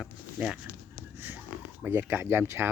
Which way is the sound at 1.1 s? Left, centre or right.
Right.